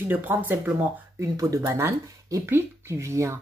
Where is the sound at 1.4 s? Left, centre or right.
Right.